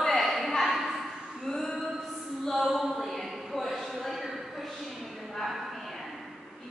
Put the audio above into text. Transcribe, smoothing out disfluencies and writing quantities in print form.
Bit. You have to move slowly and push. Feel like you're pushing with your left hand. Keep